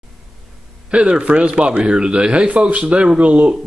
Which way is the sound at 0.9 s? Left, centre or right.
Right.